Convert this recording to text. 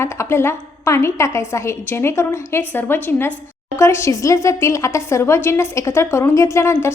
आपल्याला पाणी टाकायचं आहे, जेणेकरून हे सर्व जिन्नस लवकर शिजले जातील. आता सर्व जिन्नस एकत्र करून घेतल्यानंतर.